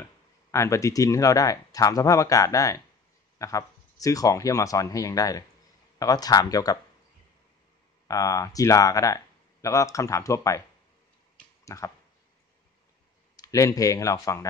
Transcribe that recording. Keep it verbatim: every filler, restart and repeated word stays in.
อ่านปฏิทินให้เราได้ ถามสภาพอากาศได้นะครับ ซื้อของที่ Amazon ให้ยังได้เลย แล้วก็ถามเกี่ยวกับ กีฬาก็ได้ แล้วก็คำถามทั่วไปนะครับ เล่นเพลงให้เราฟังได้